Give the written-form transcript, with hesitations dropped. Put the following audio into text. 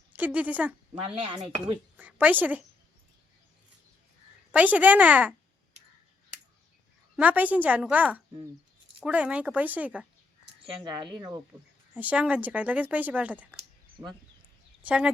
किती देते सांग. मला नाही आणायची उई. पैसे दे, पैसे दे ना. मा पैशांचे आणू का? हम्म. कुठं आहे माही का पैसे आहे का? शेंगा आली ना ओपून. शेंगांचे काय लगेच पैसे पाठवते का? मग. शेंगा.